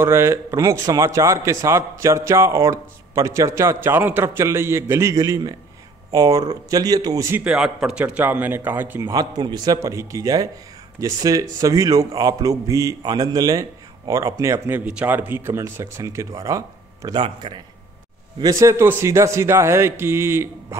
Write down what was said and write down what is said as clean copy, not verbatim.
और प्रमुख समाचार के साथ चर्चा और परिचर्चा चारों तरफ चल रही है, गली गली में। और चलिए तो उसी पे आज परिचर्चा मैंने कहा कि महत्वपूर्ण विषय पर ही की जाए, जिससे सभी लोग, आप लोग भी आनंद लें और अपने अपने विचार भी कमेंट सेक्शन के द्वारा प्रदान करें। विषय तो सीधा सीधा है कि।